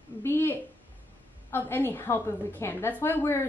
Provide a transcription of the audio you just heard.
Be of any help if we can. That's why we're